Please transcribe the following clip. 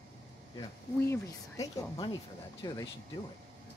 Yeah. We recycle. They get money for that too. They should do it.